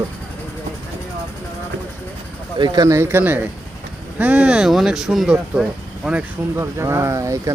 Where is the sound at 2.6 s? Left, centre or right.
Right.